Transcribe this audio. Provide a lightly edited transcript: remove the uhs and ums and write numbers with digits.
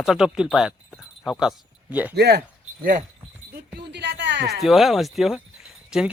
आता टपतील पायात, सावकाश ये. ये ये. दूध पिऊन दिला आता. मस्ती हो, मस्ती हो.